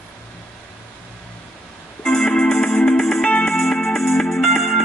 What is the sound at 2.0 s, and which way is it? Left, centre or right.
Music, centre.